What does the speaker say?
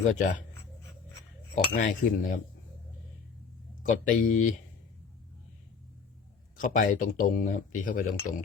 ก็จะ ออกง่ายขึ้นนะครับ ก็ตี เข้าไปตรงๆนะครับ ตีเข้าไปตรงๆ